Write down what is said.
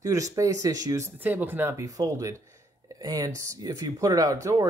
Due to space issues, the table cannot be folded, and if you put it outdoors,